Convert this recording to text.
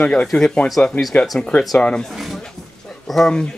Only got like 2 hit points left, and he's got some crits on him.